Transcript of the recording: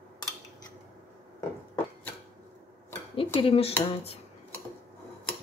И перемешать.